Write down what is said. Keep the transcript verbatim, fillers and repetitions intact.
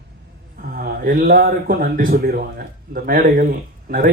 ஆஹ் எல்லாருக்கும் நன்றி சொல்லிடுவாங்க. இந்த மேடைகள் நிறைய.